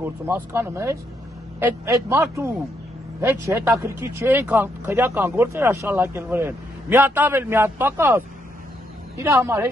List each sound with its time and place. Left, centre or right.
0.0 s speech: centre